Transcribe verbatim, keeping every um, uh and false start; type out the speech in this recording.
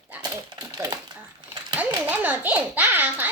나 이거 안 내면 진다.